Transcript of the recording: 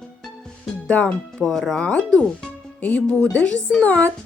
Дам пораду і будеш знати.